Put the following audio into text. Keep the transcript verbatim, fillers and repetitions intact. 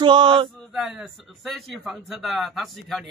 说是在蛇形房车的，它是一条。